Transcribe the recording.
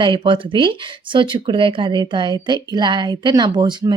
అయిపోతుంది. సో చిక్కుడుకాయ కర్రీతో అయితే ఇలా అయితే నా భోజనం.